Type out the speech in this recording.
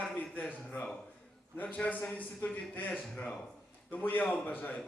Армії теж грав, навчався в інституті, теж грав. Тому я вам бажаю.